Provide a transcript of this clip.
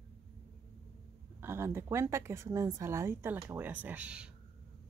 Hagan de cuenta que es una ensaladita la que voy a hacer.